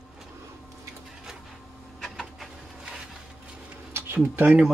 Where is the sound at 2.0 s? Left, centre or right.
Centre.